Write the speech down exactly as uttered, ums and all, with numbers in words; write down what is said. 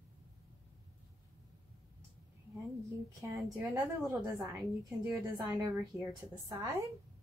And you can do another little design. You can do a design over here to the side.